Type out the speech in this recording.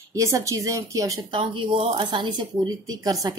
ये सब चीज़ें की आवश्यकताओं की वो आसानी से पूरी कर सके।